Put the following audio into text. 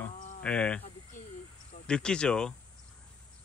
예. 다 느끼죠.